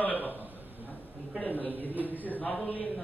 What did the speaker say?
లేకపోతున్నాం sir. ఇక్కడే ఇది, this is not only in.